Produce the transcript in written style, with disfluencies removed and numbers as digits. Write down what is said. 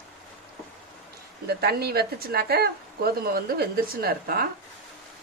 இந்த தண்ணி வத்துச்சுனாக்கா கோதுமை வந்து வெந்துருச்சுன்னு அர்த்தம்.